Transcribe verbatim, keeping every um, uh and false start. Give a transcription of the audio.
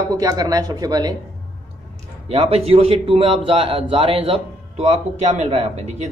आपको क्या करना है, सबसे पहले यहाँ पे जीरो से टू में आप जा, जा रहे हैं जब, तो आपको क्या मिल रहा है यहाँ पे देखिए।